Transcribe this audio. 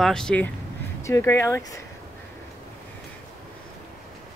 Last year. Do you agree, Alex?